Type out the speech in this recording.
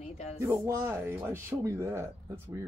He does. Yeah, but why? Why show me that? That's weird.